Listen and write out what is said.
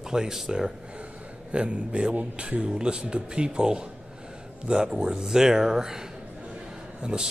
Place there and be able to listen to people that were there and the